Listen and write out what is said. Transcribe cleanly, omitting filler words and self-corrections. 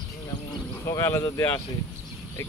যেমন সকালে যদি আসে। এই।